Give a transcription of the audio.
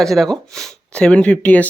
আছে দেখো 750S।